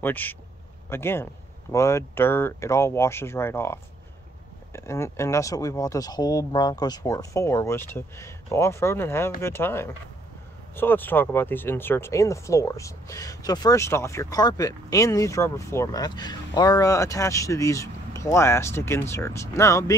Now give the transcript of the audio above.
Which, again, mud, dirt, it all washes right off. And that's what we bought this whole Broncosport for, was to go off-road and have a good time. So let's talk about these inserts and the floors. So first off, your carpet and these rubber floor mats are attached to these plastic inserts. Now,